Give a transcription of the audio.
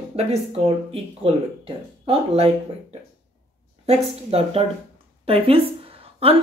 That is called equal vector or like vector. Next, the third type is